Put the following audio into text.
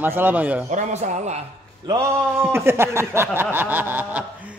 Masalah, Bang, ya? Ora masalah. Loh, sendiri.